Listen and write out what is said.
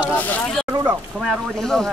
সময় আরো ওইদিকে যাও।